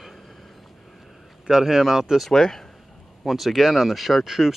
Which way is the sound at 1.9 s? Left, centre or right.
Centre.